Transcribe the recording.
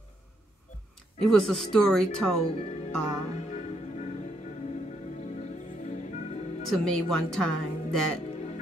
It was a story told to me one time that